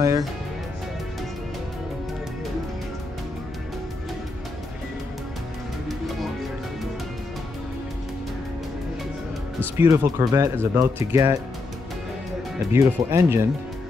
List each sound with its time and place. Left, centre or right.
0.0 s speech: centre
9.8 s speech: centre
12.7 s speech: centre